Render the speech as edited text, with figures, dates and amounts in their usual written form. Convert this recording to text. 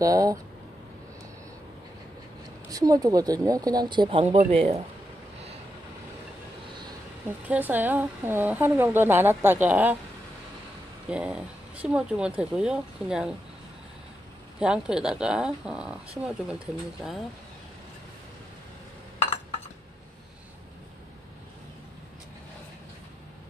심어주거든요. 그냥 제 방법이에요. 이렇게 해서요, 하루 정도 놔놨다가, 예, 심어주면 되고요. 그냥 배양토에다가 심어주면 됩니다.